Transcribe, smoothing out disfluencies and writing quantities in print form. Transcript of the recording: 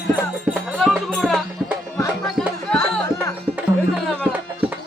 நல்லா வந்து கும்பிடுறா.